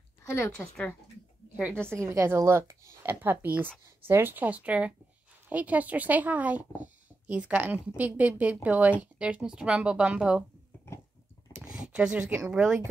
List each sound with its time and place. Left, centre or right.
0.2 s speech: left
2.0 s a woman's voice: right; by 10.4 s centre
11.5 s a sound: centre
12.4 s speech: centre